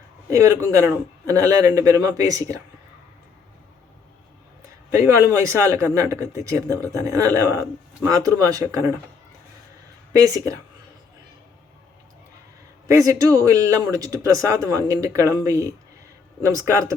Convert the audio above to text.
இவருக்கும் கன்னடம். அதனால் ரெண்டு பேருமா பேசிக்கிறான். பெரியவாளும் வயசால கர்நாடகத்தை சேர்ந்தவர் தானே, அதனால் மாத்ருபாஷை கன்னடம் பேசிக்கிறான். பேசிட்டு எல்லாம் முடிச்சுட்டு பிரசாதம் வாங்கிட்டு கிளம்பி நமஸ்காரத்தை.